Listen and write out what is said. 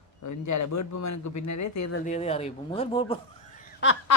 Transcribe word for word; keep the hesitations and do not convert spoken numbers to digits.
இந்தியாவில் வேட்புமனுக்கு பின்னரே தேர்தல் தேதி அறிவிப்பு. முதல் வேட்பு.